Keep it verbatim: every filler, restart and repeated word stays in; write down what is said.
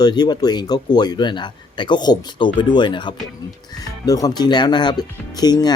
ดยที่ว่าตัวเองก็กลัวอยู่ด้วยนะ แต่ก็ข่มศัตรูไปด้วยนะครับผม โดยความจริงแล้วนะครับคิงอ่ะ